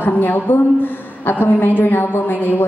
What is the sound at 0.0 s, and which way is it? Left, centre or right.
A woman's voice, left.